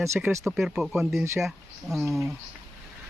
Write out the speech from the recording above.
Si Christopher po, kuwan din siya.